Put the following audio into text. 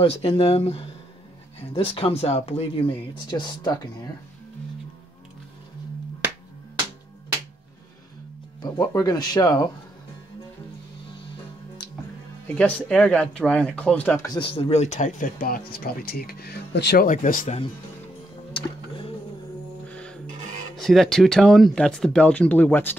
In them, and this comes out, believe you me, it's just stuck in here. But what we're going to show, I guess the air got dry and it closed up because this is a really tight fit box. It's probably teak. Let's show it like this then. See that two-tone? That's the Belgian blue wet